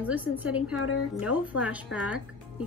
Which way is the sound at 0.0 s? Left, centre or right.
Centre.